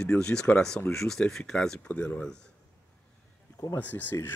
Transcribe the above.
De Deus diz que a oração do justo é eficaz e poderosa. E como assim ser